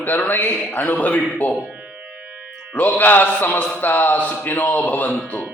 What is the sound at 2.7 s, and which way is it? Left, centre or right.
A man's voice, left.